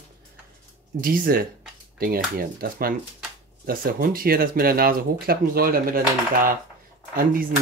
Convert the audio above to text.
Diese Dinger hier, dass der Hund hier das mit der Nase hochklappen soll, damit er dann da an diesen